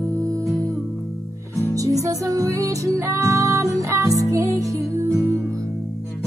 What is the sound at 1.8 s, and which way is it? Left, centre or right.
Music, right.